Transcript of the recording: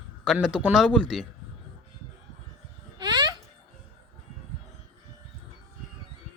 कन्या, तू कोणाला बोलते?